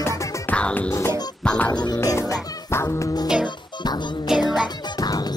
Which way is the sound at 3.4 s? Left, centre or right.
Left.